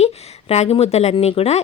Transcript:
రాగి ముద్దలన్నీ కూడా.